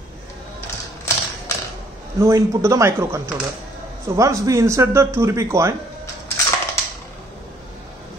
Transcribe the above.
No input to the microcontroller. So once we insert the 2 rupee coin,